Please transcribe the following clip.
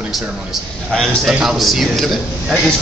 Ceremonies. I understand. But I will see you in a bit.